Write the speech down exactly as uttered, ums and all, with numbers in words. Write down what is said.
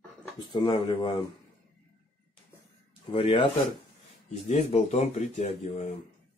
Устанавливаем вариатор и здесь болтом притягиваем.